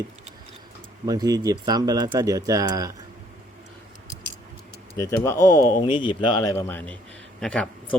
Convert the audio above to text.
บางทีหยิบซ้ำไปแล้วก็เดี๋ยวจะ ว่าโอ้องค์นี้หยิบแล้วอะไรประมาณนี้นะครับ